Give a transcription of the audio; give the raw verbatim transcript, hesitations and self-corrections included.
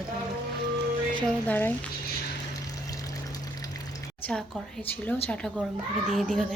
চলো দাঁড়াই। চা কড়াই ছিল, চাটা গরম করে দিয়ে দিই ওদের।